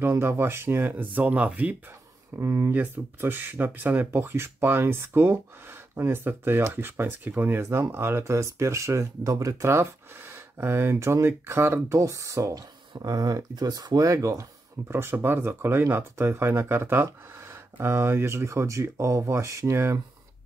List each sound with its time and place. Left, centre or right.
0.0 s speech: right
2.3 s speech: right